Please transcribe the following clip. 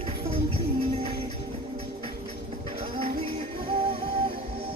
If I'm dreaming, are we lost?